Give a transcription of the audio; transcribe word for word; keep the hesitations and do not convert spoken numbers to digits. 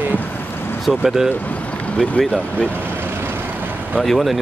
So better wait, wait, uh, wait. Uh, you want a new